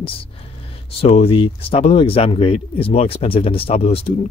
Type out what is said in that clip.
So the Stabilo exam grade is more expensive than the Stabilo student.